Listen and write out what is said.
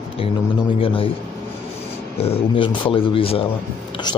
E não me enganei. O mesmo falei do Vizela.